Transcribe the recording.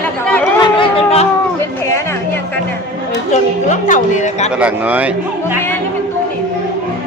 เป็นแผลน่ะเอียงกันน่ะ จนเรื่องเจ้านี่แหละกัน ฝรั่งน้อย แม่นี่เป็นตู้นี่